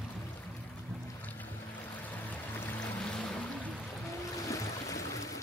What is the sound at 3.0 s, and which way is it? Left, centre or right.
Boat, centre.